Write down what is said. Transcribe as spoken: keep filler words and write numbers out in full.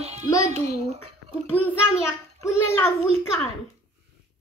Mă duc cu pânza mea până la vulcan.